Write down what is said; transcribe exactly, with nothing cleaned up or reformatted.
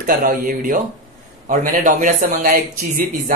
कर रहा हूँ ये वीडियो। और मैंने डोमिनोज से मंगाया एक चीजी पिज्जा।